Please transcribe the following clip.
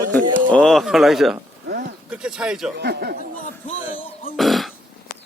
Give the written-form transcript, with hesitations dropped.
어, 나이스. 그렇게 차야죠.